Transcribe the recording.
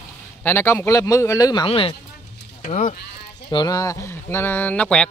Đây nó có một cái lớp lưới mỏng nè. Đó. Rồi nó quẹt.